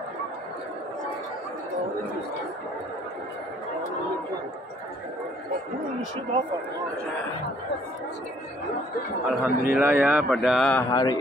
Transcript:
Alhamdulillah ya, pada hari